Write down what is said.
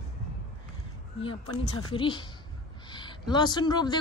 यहाँ पनि छ फेरि लसुन रोप्दै।